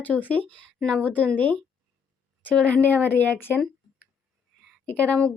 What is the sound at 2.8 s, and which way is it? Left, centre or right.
Speech, left.